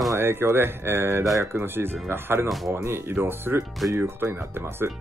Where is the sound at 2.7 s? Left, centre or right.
Right.